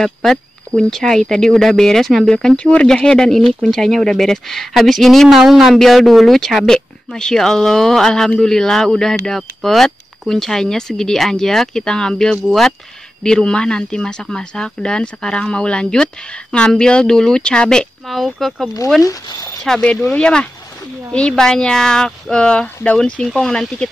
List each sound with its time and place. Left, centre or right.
0.0 s speech: centre
2.5 s speech: left; by 5.3 s centre
5.3 s speech: centre
18.0 s speech: centre; by 23.2 s left
23.2 s speech: centre